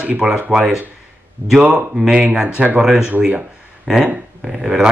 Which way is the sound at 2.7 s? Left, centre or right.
Centre.